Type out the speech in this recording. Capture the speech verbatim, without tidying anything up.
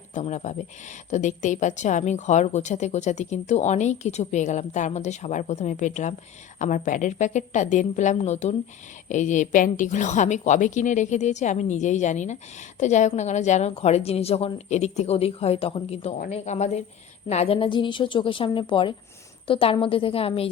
তোমরা পাবে। তো দেখতেই পাচ্ছ, আমি ঘর গোছাতে গোছাতে কিন্তু অনেক কিছু পেয়ে গেলাম। তার মধ্যে সবার প্রথমে পেলাম আমার প্যাডের প্যাকেটটা, দেন পেলাম নতুন এই যে প্যান্টিগুলো। আমি কবে কিনে রেখে দিয়েছি আমি নিজেই জানি না। তো যাই হোক না কেন, যেন ঘরের জিনিস যখন এদিক থেকে ওদিক হয় তখন কিন্তু অনেক আমাদের না জানা জিনিসও চোখের সামনে পড়ে। তো তার মধ্যে থেকে আমি এই।